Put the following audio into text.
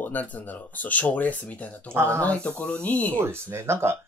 なんて言うんだろう、そう、賞レースみたいなところがないところに。そうですね。なんか、